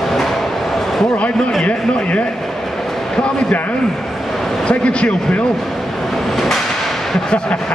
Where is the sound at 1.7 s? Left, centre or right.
Left.